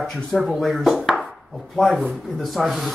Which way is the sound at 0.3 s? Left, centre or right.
Centre.